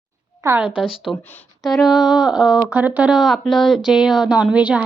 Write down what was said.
टाळत असतो. तर खरं तर आपलं जे नॉनव्हेज आहे.